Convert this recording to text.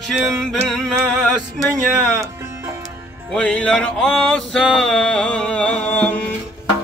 Kim bilmas menga o'ylar oson.